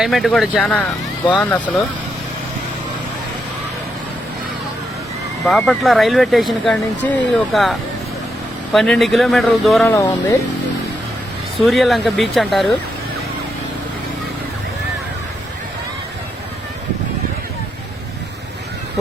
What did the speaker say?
Climate కూడా చాలా బాగుంది అసలు. బాపట్ల రైల్వే స్టేషన్ కాడి నుంచి ఒక 12 కిలోమీటర్ల దూరంలో ఉంది. సూర్యలంక బీచ్ అంటారు.